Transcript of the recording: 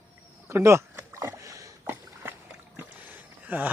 കൊണ്ടുവാ.